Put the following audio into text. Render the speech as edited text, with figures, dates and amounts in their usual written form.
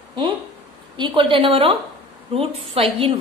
Equal to என்ன வரும்? Root ஃபைவ்னு.